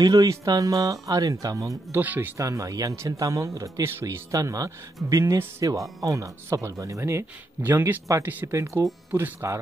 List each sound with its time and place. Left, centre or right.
0.0 s speech: right
2.0 s speech: right
2.3 s speech: right
8.5 s speech: right